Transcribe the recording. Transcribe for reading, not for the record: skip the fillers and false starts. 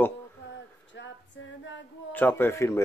Czapę firmy.